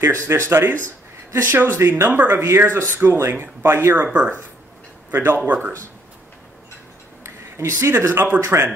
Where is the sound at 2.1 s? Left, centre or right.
Right.